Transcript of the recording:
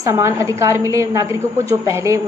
समान अधिकार मिले नागरिकों को जो पहले।